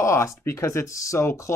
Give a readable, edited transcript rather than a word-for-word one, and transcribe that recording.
Cost because it's so close.